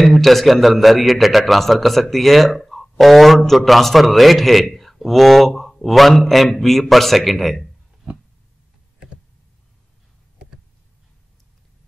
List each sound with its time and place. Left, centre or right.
0.0 s a man's voice: centre
4.6 s a sound: centre
5.0 s a man's voice: centre